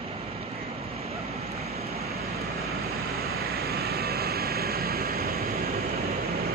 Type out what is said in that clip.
(no speech)